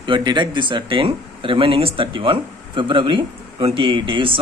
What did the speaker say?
You deduct this 10, remaining is 31. February 28 days.